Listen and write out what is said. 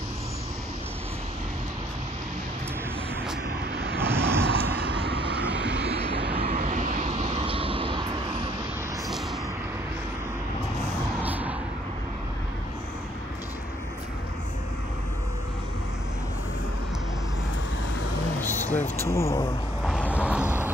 Slave two more.